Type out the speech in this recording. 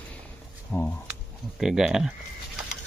Oh, okey guys ya.